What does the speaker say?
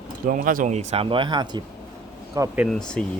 รวมค่าส่งอีก 350 ก็เป็น